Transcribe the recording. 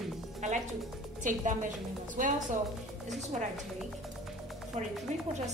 I like to take that measurement as well. So this is what I take for a 3/4.